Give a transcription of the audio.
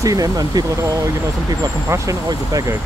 Seen him and people are, oh, you know, some people are compassionate, oh, he's a beggar.